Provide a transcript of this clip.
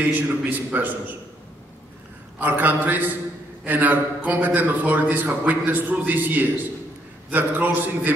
Of missing persons. Our countries and our competent authorities have witnessed through these years that crossing the